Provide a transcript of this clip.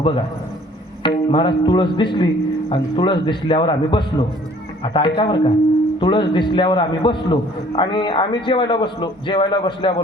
बघा महाराज, तुळस दिसली आणि तुळस दिसल्यावर आम्ही बसलो. आता ऐका बरं का, तुळस दिसल्यावर आम्ही बसलो आणि आम्ही जेवायला बसलो. जेवायला बसल्यावर.